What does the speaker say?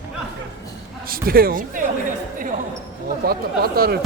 10대 0. 10대 0이에요, 10대 0. 빠따를.